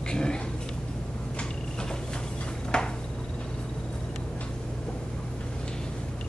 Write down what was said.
Okay.